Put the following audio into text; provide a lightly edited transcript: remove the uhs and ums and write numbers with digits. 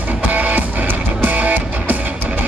(no speech)